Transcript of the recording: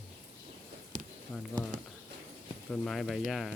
บ้านก็ ต้นไม้ใบหญ้า